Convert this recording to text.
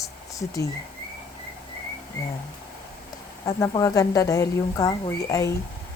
City. Yan. At napakaganda dahil yung kahoy ay